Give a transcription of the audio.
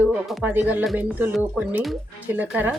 ఒక 10 గల్ల మెంతులు, కొన్ని జీలకర్ర.